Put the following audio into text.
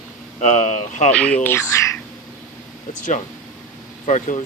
Hot Wheels. That's John. Firekiller.